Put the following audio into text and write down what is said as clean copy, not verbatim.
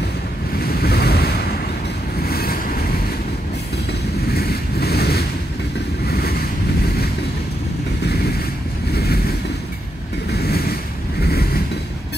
(no speech)